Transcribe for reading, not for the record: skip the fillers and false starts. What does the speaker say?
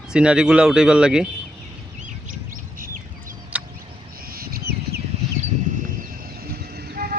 সিনারিগুলা উঠাইবার লাগি।